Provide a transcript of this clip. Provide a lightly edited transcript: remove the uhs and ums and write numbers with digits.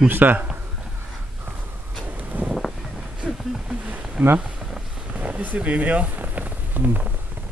Kumusta? No? यसरी हिँड्ने हो।